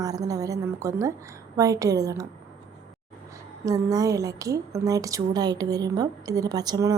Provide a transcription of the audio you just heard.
മാറുന്നവരെ നമുക്കൊന്ന് വഴറ്റിയെടുക്കണം. നന്നായി ഇളക്കി നന്നായിട്ട് ചൂടായിട്ട് വരുമ്പം ഇതിന് പച്ചമണം.